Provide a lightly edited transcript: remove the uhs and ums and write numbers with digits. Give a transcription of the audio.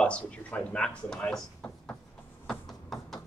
which you're trying to maximize.